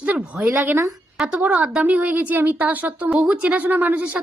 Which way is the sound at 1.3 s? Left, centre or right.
Centre.